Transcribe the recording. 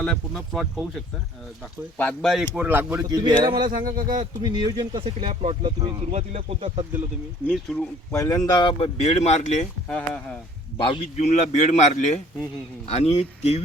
पूर्ण प्लॉट पाहू शकता, दाखव. 5 बाय 1 वर लागवड केली तर तुम्ही याला आहे. मला सांगा काका, तुम्ही नियोजन कसं केलं या प्लॉटला? तुम्ही सुरुवातीला कोणता खत दिलं तुम्ही? मी पहिल्यांदा बेड मारले. हा हा हा 22 जूनला बेड मारले हम्म, हम्म, हम्म. आणि 23.